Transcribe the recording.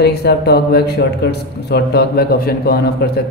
तरीके से आप talk back shortcuts, talk back option को ऑन ऑफ कर सकते।